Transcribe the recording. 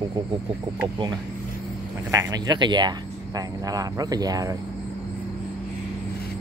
Cục cục cục cục cục cục luôn nè. Mà cái tàn nó rất là già, tàn người ta làm rất là già rồi.